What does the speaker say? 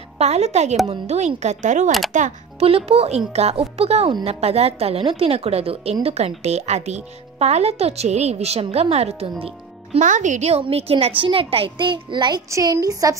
పాలు తాగే ముందు ఇంకా తరువాత పులుపు ఇంకా ఉప్పుగా ఉన్న పదార్థాలను తినకూడదు, ఎందుకంటే అది పాలతో చేరి విషంగా మారుతుంది. మా వీడియో మీకు నచ్చినట్టయితే లైక్ చేయండి, సబ్స్క్రైబ్.